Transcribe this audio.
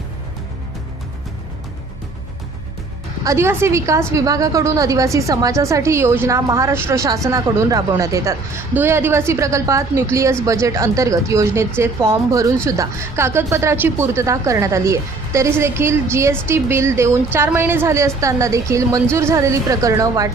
आदिवासी विकास विभागाकडून आदिवासी समाजासाठी योजना महाराष्ट्र शासनाकडून राबवण्यात येतात. धुळे आदिवासी प्रकल्पात न्यूक्लियस बजेट अंतर्गत योजनेचे फॉर्म भरून सुद्धा कागदपत्राची पूर्तता करण्यात आली आहे. तरी देखील GST bill देऊन 4 महिने झाले असताना देखील मंजूर झालेली प्रकरणं वाट.